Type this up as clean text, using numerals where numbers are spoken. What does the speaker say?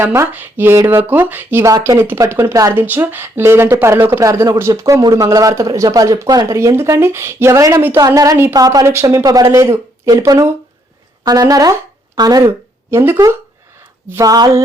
అమ్మ ఏడవకు, ఈ వాక్యాన్ని ఎత్తి పట్టుకొని ప్రార్థించు, లేదంటే పరలోక ప్రార్థన ఒకటి చెప్పుకో, 3 మంగళవార్త జపాలు చెప్పుకో అని అంటారు. ఎందుకండి? ఎవరైనా మీతో అన్నారా నీ పాపాలు క్షమింపబడలేదు వెళ్ళిపోను అని అన్నారా? అనరు. ఎందుకు? వాళ్ళ